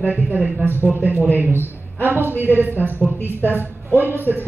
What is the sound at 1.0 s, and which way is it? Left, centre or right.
Speech, right.